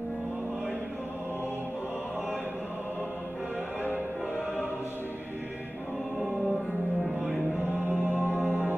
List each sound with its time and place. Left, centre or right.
6.1 s music: centre
7.9 s music: right